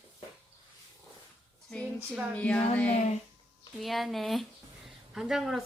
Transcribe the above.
스윙칩 미안해. 미안해. 반장으로.